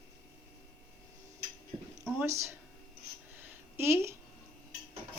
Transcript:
Ось. І.